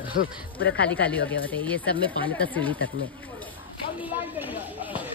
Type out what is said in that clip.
पूरा खाली खाली हो गया, बताइए ये सब में पानी था सीढ़ी तक में।